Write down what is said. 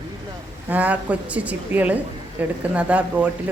ആ കൊച്ചു ചിപ്പികൾ എടുക്കുന്നത് ആ ബോട്ടിൽ.